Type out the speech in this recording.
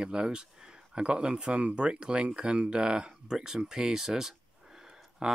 Of those. I got them from Bricklink and Bricks and Pieces.